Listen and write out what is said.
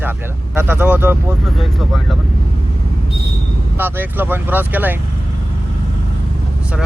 आपल्याला. आता जवळजवळ पोहोचलो एक्सलो पॉईंटला पण. आता एक्सलो पॉईंट क्रॉस केलाय. सरळ.